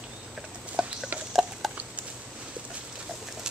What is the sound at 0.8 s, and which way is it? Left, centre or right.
Rodents, centre.